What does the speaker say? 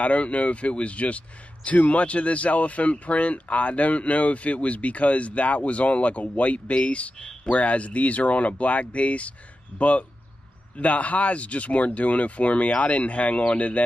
I don't know if it was just too much of this elephant print. I don't know if it was because that was on like a white base, whereas these are on a black base, but the highs just weren't doing it for me. I didn't hang on to them.